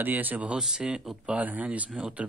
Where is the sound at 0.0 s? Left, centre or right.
Right.